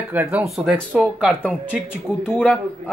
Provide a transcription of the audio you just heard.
Cartão Sodexo, cartão Ticket Cultura.